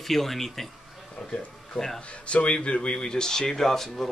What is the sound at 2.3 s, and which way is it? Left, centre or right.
A man's voice, left.